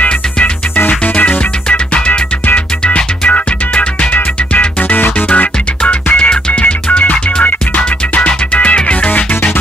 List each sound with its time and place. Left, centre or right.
0.7 s music: left
5.8 s music: left
9.1 s music: left